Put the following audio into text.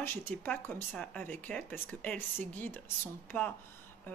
J'étais pas comme ça avec elle, parce que elle, ses guides sont pas